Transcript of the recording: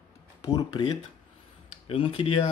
puro preto. Eu não queria.